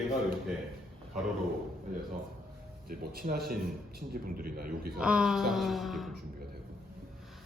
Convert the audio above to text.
이렇게 가로로 깔려서 이제 뭐 친하신 친지분들이나 여기서 식사하실 수 있게끔 준비가 되고.